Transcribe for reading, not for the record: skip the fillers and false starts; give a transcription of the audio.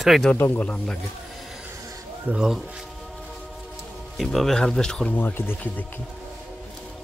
তো ডঙ্গলান লাগে। তো এইভাবে হারভেস্ট করবো আর কি, দেখি দেখি।